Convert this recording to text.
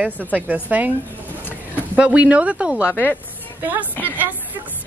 It's like this thing. But we know that they'll love it. They have